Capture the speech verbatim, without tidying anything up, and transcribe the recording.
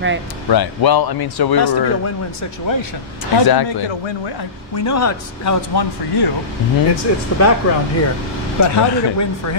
Right. Right. Well, I mean, so we were... It has to be a win-win situation. How Exactly. do you make it a win-win? I, we know how it's, how it's won for you. Mm-hmm. It's, it's the background here. But how did it win for him?